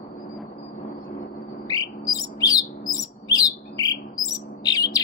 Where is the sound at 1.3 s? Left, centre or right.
Centre.